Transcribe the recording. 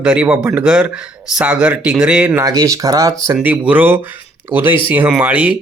Dariba Bandgar, Sagar Tingre, Nagesh Kharat, Sandeep Gurav, Uday Singh Mali.